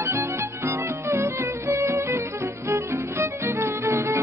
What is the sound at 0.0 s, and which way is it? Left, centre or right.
Music, right.